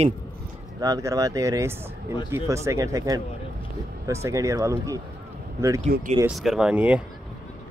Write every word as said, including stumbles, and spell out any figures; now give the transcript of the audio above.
रात करवाते हैं रेस इनकी, first second second first second year वालों की, लड़कियों की रेस करवानी है।